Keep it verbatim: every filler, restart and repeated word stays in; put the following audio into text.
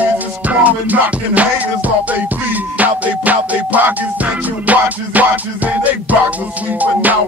Squabbing, knocking haters off they feet, out they out they pockets, snatching watches, watches, and they boxes sweet, but now.